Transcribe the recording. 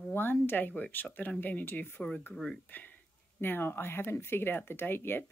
One-day workshop that I'm going to do for a group. Now, I haven't figured out the date yet,